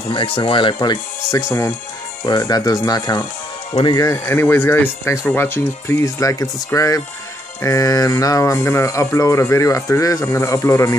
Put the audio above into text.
From X and Y, like probably 6 of them, but that does not count. Well, anyways, guys, thanks for watching. Please like and subscribe. And now I'm gonna upload a video after this. I'm gonna upload an